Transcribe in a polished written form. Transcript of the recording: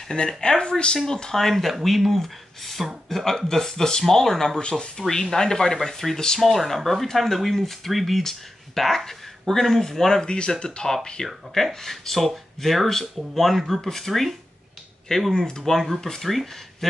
And then every single time that we move the smaller number, so 3, 9 divided by 3, the smaller number, every time that we move 3 beads back, we're going to move one of these at the top here, okay? So there's one group of 3. Okay, we moved one group of 3.